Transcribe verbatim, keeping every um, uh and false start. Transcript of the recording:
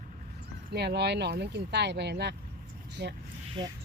เนี่ยรอยหนอนมันกินไส้ไปเห็นป่ะ เนี่ย เนี่ย